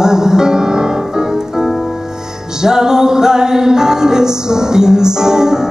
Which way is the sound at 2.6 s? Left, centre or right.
Centre.